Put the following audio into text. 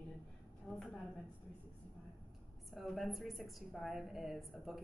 Tell us about Events 365. So Events 365 is a booking